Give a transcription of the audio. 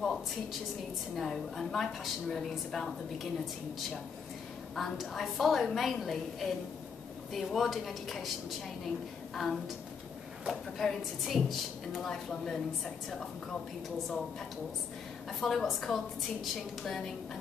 What teachers need to know, and my passion really is about the beginner teacher. And I follow mainly in the award in education training and preparing to teach in the lifelong learning sector, often called PTLLS or PETLS. I follow what's called the teaching, learning and